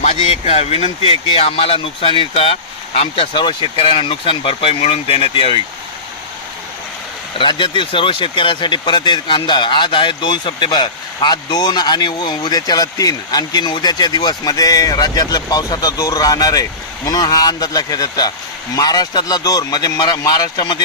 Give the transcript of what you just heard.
माझी एक विनंती आहे की आम्हाला नुकसानीचा, आमच्या सर्व शेतकऱ्यांना नुकसान भरपाई मिळवून देण्यात यावी. राज्यातील सर्व शेतकऱ्यांसाठी परत एक अंदाज. आज आहे 2 सप्टेंबर. आज 2 आणि उद्याच्याला 3, आणखीन उद्याच्या दिवसमध्ये राज्यातल्या पावसाचा जोर राहणार आहे, म्हणून हा अंदाज लक्षात येता. महाराष्ट्रातला जोर म्हणजे महाराष्ट्रामध्ये.